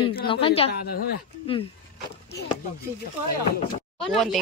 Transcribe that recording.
Hloov khaub ncaws. Ua ntev.